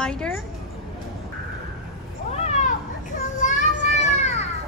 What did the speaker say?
Spider.